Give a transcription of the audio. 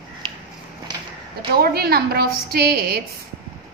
The total number of states.